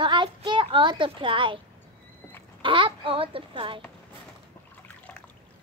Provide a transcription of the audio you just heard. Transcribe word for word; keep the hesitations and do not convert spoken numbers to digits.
I get all the pie. I have all the pie.